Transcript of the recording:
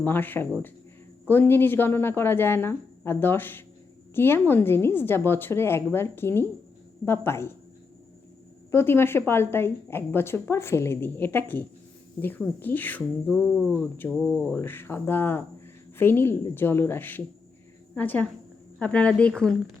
মহাসাগর। কোন জিনিস গণনা করা যায় না? আর 10, কি এমন জিনিস যা বছরে একবার কিনি বা পাই, প্রতি মাসে পাল্টাই, এক বছর পর ফেলে দিই, এটা কি? দেখুন কি সুন্দর জল, সাদা ফেনিল জলরাশি। আচ্ছা, আপনারা দেখুন।